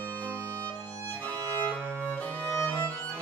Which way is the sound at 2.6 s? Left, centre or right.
Left.